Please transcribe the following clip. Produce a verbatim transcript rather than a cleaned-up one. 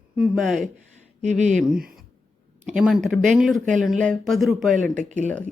ఇవి ఏమంటారు, బెంగళూరు కాయలు అవి పది రూపాయలు అంట కిలో.